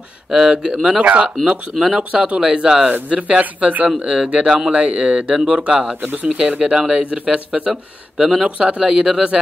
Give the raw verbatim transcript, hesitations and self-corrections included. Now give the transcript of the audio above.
መነኩሳቱ ላይ እዛ ዝርፊያ ሲፈጸም፣ ገዳሙ ላይ፣ ደንዶርቃ ቅዱስ ሚካኤል ገዳም ላይ ዝርፊያ ሲፈጸም በመነኩሳት ላይ የደረሰ